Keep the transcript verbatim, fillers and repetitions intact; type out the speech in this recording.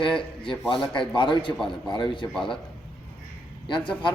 जे पालक आहेत, बारावीचे पालक बारावीचे पालक यांचं फार.